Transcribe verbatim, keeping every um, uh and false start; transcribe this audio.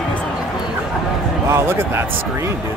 Wow, look at that screen, dude.